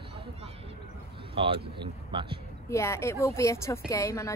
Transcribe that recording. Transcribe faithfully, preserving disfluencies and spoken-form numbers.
Hard in match. Yeah, it will be a tough game, and I